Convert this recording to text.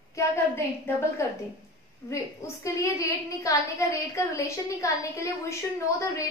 क्या कर दें, डबल कर दें। उसके लिए रेट निकालने का, रेट का रिलेशन निकालने के लिए we should know the rate।